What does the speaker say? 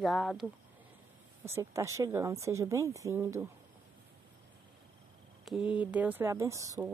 Obrigado. Você que está chegando, seja bem-vindo. Que Deus lhe abençoe.